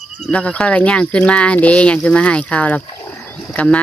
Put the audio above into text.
ແລ້ວກໍຂ້ອຍກໍຍ່າງຂຶ້ນມາເດ້ ຍ່າງຂຶ້ນມາຫາເຂົາ ແລ້ວກໍມ